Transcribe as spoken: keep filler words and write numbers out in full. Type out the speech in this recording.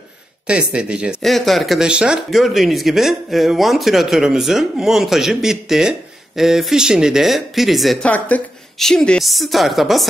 Test edeceğiz. Evet arkadaşlar, gördüğünüz gibi e, vantilatörümüzün montajı bitti. E, fişini de prize taktık. Şimdi start'a bas.